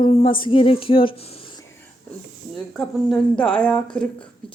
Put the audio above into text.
Gerekiyor. Kapının önünde ayağı kırık bir